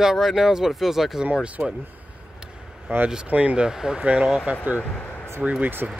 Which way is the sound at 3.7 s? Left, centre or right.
Centre.